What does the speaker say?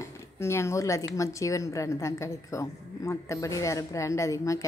இங்கே எங்கள் ஊரில் அதிகமாக ஜீவன் பிராண்டு தான் கிடைக்கும். மற்றபடி வேறு பிராண்டு அதிகமாக.